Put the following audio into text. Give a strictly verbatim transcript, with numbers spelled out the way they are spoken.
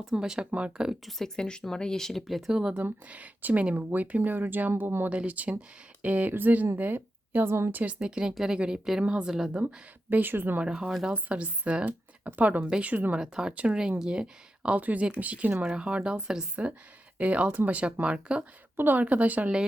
Altın Başak marka üç yüz seksen üç numara yeşil iple tığladım. Çimenimi bu ipimle öreceğim bu model için. Ee, üzerinde yazmamın içerisindeki renklere göre iplerimi hazırladım. beş yüz numara hardal sarısı, pardon beş yüz numara tarçın rengi, altı yüz yetmiş iki numara hardal sarısı, e, Altın Başak marka. Bu da arkadaşlar.